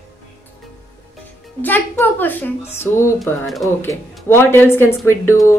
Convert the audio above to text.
Jet propulsion. Super. Okay. What else can squid do?